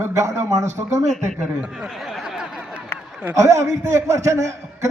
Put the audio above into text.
ગાડો માણસ તો ગમે તે કરે. હવે આવી રીતે એકવાર છે ને.